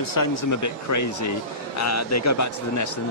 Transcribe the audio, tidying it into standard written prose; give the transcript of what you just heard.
Sends them a bit crazy. They go back to the nest and